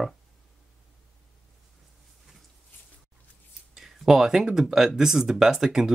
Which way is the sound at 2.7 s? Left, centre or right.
Left.